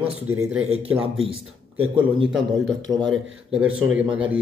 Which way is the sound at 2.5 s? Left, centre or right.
Centre.